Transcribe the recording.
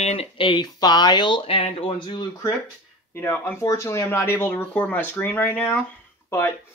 In a file and on ZuluCrypt, you know, unfortunately I'm not able to record my screen right now, but